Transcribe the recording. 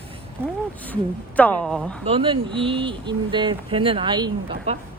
어, 진짜. 너는 E인데 쟤는 I인가 봐?